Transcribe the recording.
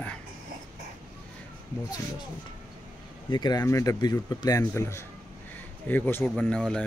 बहुत सुंदर सूट। ये किराया हमने डब्बी जूट पे प्लेन कलर। एक और सूट बनने वाला है।